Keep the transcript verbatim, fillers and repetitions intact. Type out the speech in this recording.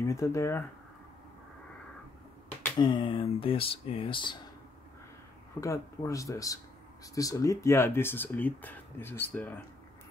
Limited there. And this is, forgot, where is this? Is this Elite? Yeah, this is Elite. This is the